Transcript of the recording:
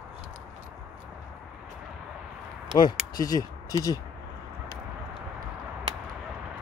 어이, 지지, 지지.